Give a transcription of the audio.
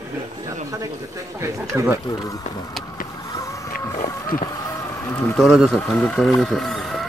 출발. 좀 떨어져서, 간격 떨어져서.